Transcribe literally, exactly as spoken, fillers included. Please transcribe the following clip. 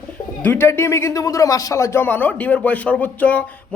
দুইটা ডিমই কিন্তু বন্ধুরা মার্শাল্লাহ জমানো। ডিমের বয়স সর্বোচ্চ।